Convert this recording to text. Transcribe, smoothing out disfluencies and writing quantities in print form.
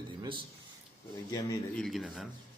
Dediğimiz böyle gemiyle ilgilenen.